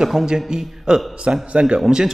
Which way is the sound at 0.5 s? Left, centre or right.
Right.